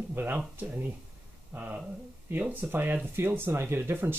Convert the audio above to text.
without any fields. If I add the fields, then I get a different